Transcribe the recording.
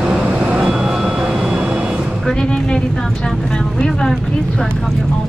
Good evening, ladies and gentlemen. We are very pleased to welcome you on